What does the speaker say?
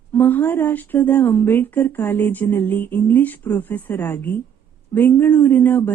ಮಹಾರಾಷ್ಟ್ರದ ಅಂಬೇಡ್ಕರ್ ಕಾಲೇಜಿನಲ್ಲಿ English professor ಆಗಿ, ಬೆಂಗಳೂರಿನ.